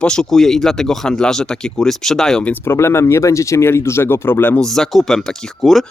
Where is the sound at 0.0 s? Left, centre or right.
Centre.